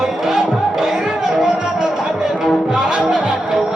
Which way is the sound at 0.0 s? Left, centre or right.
Centre.